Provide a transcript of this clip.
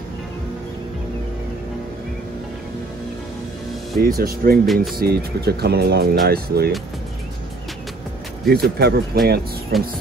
These are string bean seeds, which are coming along nicely. These are pepper plants from